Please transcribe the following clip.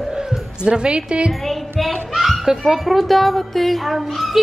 Здравейте! Здравейте! Какво продавате?